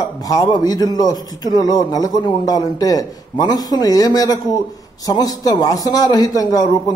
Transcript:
భావ వీధుల్లో స్థితులలో నెలకొని ఉండాలంటే మనస్సును ఏ మేరకు సమస్త వాసనారహితంగా.